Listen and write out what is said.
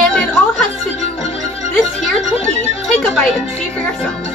And it all has to do with this here cookie. Take a bite and see for yourself.